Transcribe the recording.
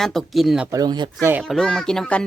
งานตกกินล่ะปะลุง แซ่บๆ ปะลุงมากินนำกัน